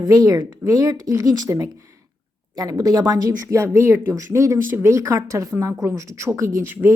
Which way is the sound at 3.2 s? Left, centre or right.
Right.